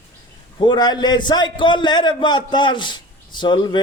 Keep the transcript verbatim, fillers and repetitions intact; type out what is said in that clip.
ফুরাইলে সাইকেলের বাতাস চলবে।